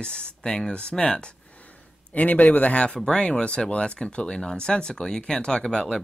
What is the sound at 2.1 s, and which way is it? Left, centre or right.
Speech, left.